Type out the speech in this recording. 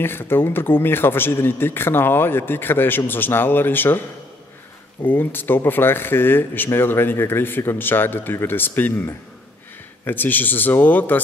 Der Untergummi kann verschiedene Dicken haben. Je dicker der ist, umso schneller ist er. Und die Oberfläche ist mehr oder weniger griffig und entscheidet über den Spin. Jetzt ist es so, dass